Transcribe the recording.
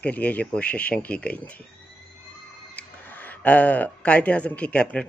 के लिए ये कोशिशें की गई थी। कायदे आज़म की कैबिनेट।